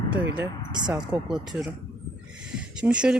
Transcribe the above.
Böyle 2 saat koklatıyorum. Şimdi şöyle.